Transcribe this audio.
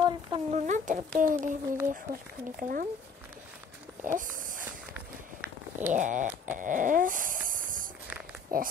Fold பண்ணணுன்னா திருப்பி அதே மாதிரியே ஃபோல்ட் பண்ணிக்கலாம். S S.